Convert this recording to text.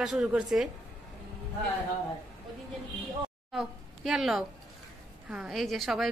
শুরু করছে। লও, হ্যাঁ, এই যে সবাই।